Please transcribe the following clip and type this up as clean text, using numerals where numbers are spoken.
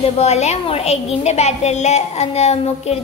ഇതുപോലെ എഗ്ഗിന്റെ ബാറ്ററിൽ ഒന്ന് മുക്കി.